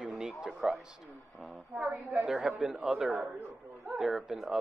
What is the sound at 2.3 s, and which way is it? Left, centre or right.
Speech, centre.